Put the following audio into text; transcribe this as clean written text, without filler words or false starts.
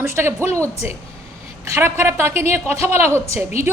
মানুষটাকে ভুল বুঝছে, খারাপ খারাপ তাকে নিয়ে কথা বলা হচ্ছে, ভিডিও।